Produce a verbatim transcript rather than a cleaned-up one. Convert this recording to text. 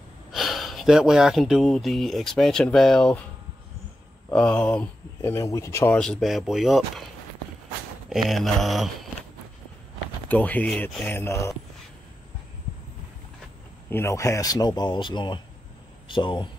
That way I can do the expansion valve, um, and then we can charge this bad boy up and, uh, go ahead and, uh, you know, have snowballs going. So.